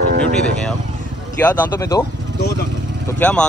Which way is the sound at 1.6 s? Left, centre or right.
Centre.